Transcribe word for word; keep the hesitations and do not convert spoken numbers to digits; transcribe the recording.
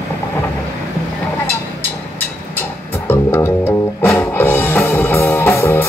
(no speech)